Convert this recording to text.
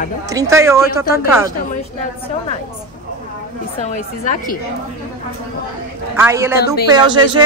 38 atacado. Os tamanhos tradicionais, que são esses aqui. Aí ele é do P ao GG.